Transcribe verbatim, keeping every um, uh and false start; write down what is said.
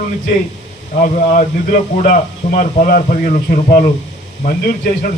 నుంచి ఆ- ఆ నిధులకు కూడా సుమారు పదహారు పదిహేడు లక్షల రూపాయలు మంజూరు చేసినట్టు.